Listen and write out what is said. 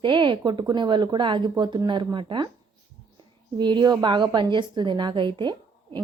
కొట్టుకునే వాళ్ళు కూడా ఆగిపోతున్నారు అన్నమాట. వీడియో బాగా పనిచేస్తుంది నాకైతే.